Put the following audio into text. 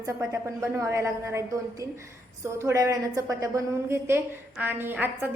चपात्या पण बनवाव्या लागणार आहेत 2-3. सो थोड्या वेळानं चपात्या बनवून घेते आणि आजचा.